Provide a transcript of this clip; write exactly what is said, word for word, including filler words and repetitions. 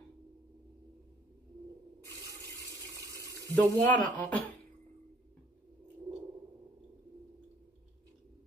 The water on.